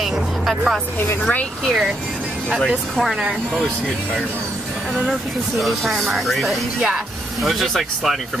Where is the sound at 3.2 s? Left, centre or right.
Centre.